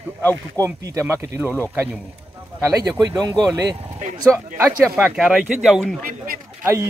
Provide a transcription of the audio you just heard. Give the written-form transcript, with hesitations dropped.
How to compete market lo Kanyum. Kalaije ko idongole. So, ace pak arai kejaun. Ai.